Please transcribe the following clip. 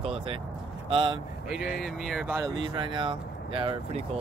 Cold today. AJ and me are about to leave right now. Yeah, we're pretty cold.